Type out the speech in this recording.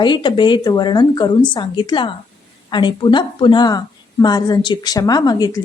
वाईट बेत वर्णन करून सांगितला आणि पुन्हा पुन्हा महाराजांची क्षमा मागितली.